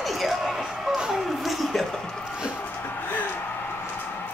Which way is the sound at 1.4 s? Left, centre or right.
Centre.